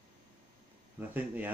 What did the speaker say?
And I think the